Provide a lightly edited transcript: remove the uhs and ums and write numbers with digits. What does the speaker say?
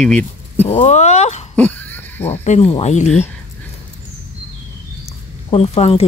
วิต โอ้ บอกไปหมัวอีหลี คนฟังถึ